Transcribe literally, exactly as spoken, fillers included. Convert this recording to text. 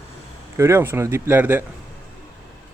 Görüyor musunuz diplerde?